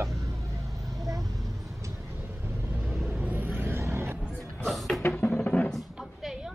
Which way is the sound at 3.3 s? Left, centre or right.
Right.